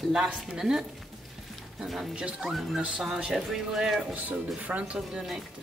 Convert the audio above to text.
Last minute, and I'm just gonna massage everywhere, also the front of the neck, the